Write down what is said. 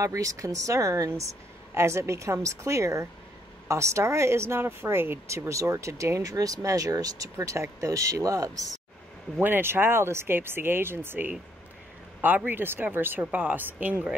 Aubrey's concerns, as it becomes clear, Ostara is not afraid to resort to dangerous measures to protect those she loves. When a child escapes the agency, Aubrey discovers her boss, Ingrid.